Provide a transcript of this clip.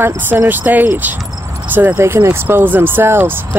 Front center stage so that they can expose themselves.